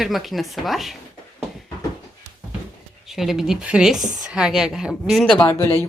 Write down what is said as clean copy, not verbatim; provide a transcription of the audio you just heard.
Makinesi var. Şöyle bir dipfriz. Her yer, bizim de var böyle.